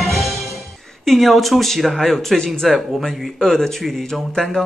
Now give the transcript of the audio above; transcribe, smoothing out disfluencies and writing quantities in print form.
应邀出席的还有最近在《我们与恶的距离》中担纲。